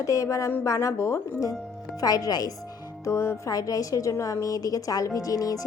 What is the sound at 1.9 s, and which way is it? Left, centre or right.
Speech, left.